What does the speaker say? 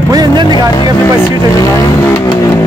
मुझे इंजन दिखा दी अपने पास सीट है।